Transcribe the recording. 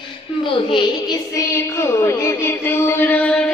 बूहे किसे खोल दे तू।